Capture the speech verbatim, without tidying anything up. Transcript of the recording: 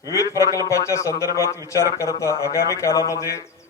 विविध प्रकल्पाच्या संदर्भात विचार करता आगामी काळामध्ये.